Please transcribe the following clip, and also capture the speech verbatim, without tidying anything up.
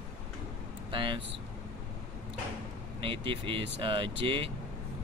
Times negative is uh, J.